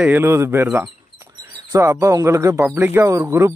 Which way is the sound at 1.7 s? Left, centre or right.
Right.